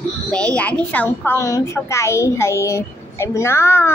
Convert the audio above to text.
Bẻ gãy cái sừng con sâu cây thì tại vì nó.